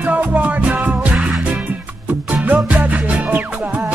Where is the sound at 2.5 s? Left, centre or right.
Right.